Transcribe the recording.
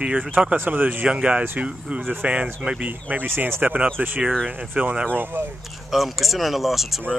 Years. We talk about some of those young guys who the fans might be seeing stepping up this year and filling that role. Considering the loss of Terrell.